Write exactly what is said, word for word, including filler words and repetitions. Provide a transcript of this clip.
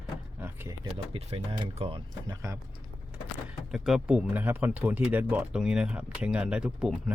โอเค เดี๋ยวเราปิดไฟหน้ากันก่อนนะครับ แล้วก็ปุ่มนะครับ control ที่แดชบอร์ดตรงนี้นะครับ ใช้งานได้ทุกปุ่มนะ